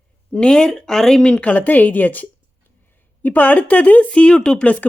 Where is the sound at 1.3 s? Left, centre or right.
Left.